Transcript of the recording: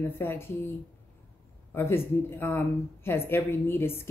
The fact he of his has every needed skill.